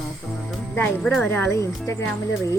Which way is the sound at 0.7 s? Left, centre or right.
Left.